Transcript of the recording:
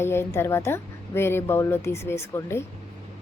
అయిన తర్వాత వేరే బౌల్లో తీసి వేసుకోండి.